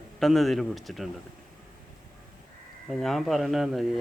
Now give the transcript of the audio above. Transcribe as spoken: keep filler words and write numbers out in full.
പെട്ടെന്ന് ഇതിൽ പിടിച്ചിട്ടുണ്ടത്. അപ്പോൾ ഞാൻ പറയണത്.